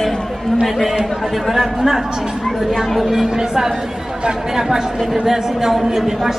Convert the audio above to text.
Numele adevărat Narcis Dorian, domnul impresar, dacă venea Paștele, trebuia să-i dea un miel de Paște.